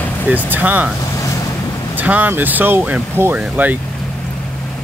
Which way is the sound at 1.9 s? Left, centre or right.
Right.